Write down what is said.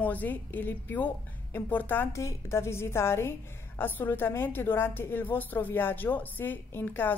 E le più importanti da visitare assolutamente durante il vostro viaggio, se in caso.